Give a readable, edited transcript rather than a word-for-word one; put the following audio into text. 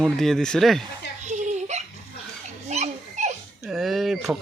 দিয়ে দিছে রে। এই।